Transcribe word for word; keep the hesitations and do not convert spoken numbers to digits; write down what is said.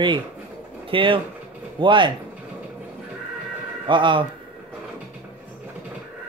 Three, two, one. Uh-oh.